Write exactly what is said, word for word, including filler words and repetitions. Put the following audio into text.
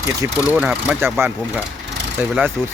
เจ็ดสิบกิโลนะครับมาจากบ้านผมก็ใช้เวลาสู